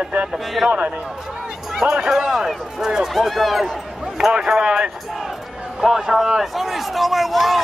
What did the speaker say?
Addendum. You know what I mean. Close your eyes. There you go. Close your eyes. Close your eyes. Close your eyes. Somebody stole my wallet.